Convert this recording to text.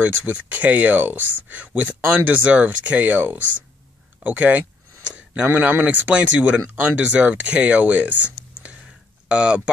With KOs, with undeserved KOs. Okay? Now I'm gonna explain to you what an undeserved KO is.